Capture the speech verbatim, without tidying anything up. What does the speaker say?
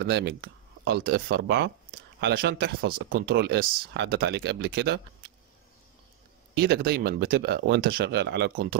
برنامج Alt F أربعة. علشان تحفظ ال Control S عدت عليك قبل كده، إيدك دايما بتبقى وانت شغال على ال Control.